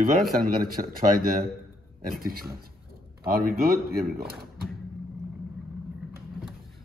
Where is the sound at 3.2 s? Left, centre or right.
Right.